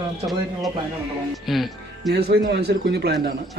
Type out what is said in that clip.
ചെറുതായിട്ടുള്ള പ്ലാന്റാണ് കേട്ടോ. നഴ്സറിയിൽ നിന്ന് വാങ്ങിച്ചൊരു കുഞ്ഞു പ്ലാന്റാണ്.